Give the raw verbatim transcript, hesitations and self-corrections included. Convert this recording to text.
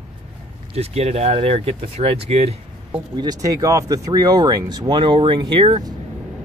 Just get it out of there, get the threads good. We just take off the three O-rings, one O-ring here,